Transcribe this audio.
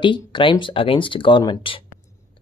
Crimes against government.